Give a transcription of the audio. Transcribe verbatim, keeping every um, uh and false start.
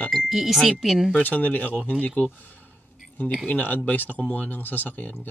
Iisipin. Personally ako, hindi ko hindi ko ina-advise na kumuha ng sasakyan.